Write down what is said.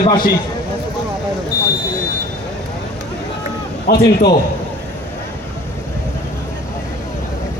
বাসি অচিন্ত।